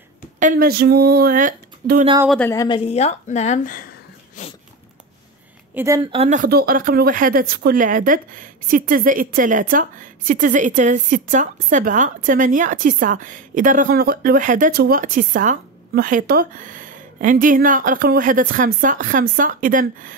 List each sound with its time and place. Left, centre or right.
0.4 s speech: right
2.2 s a woman's voice: centre; by 3.8 s left
4.4 s a sound: left
5.8 s speech: centre; by 20.2 s right